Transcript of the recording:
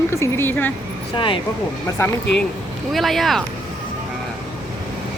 คือสิ่งที่ดีใช่ไหม ใช่เพราะผมมันซ้ำจริง อุ้ยอะไรอ่ะ ๆอ่า